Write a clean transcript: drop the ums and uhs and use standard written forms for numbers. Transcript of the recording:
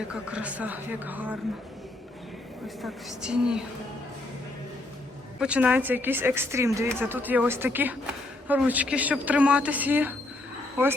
Яка краса, як гарно. Ось так в стіні. Починається якийсь екстрім. Дивіться, тут є ось такі ручки, щоб триматися. І ось.